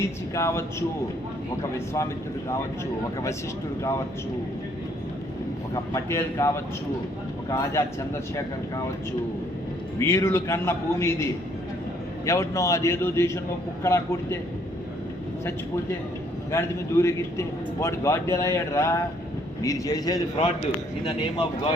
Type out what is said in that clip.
మరీచి కావచ్చు, ఒక విశ్వామిత్రుడు కావచ్చు, ఒక వశిష్ఠుడు కావచ్చు, ఒక పటేల్ కావచ్చు, ఒక ఆజాద్ చంద్రశేఖర్ కావచ్చు. వీరులు కన్న భూమి ఇది. ఎవరినో అదేదో దేశంలో కుక్కలా కొడితే చచ్చిపోతే గాడిద మీద దూరెగిస్తే వాడు గాడ్ ఎలా అయ్యాడు రా? మీరు చేసేది fraud in the name of God.